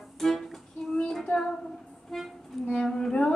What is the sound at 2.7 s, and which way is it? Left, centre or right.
Child singing, centre.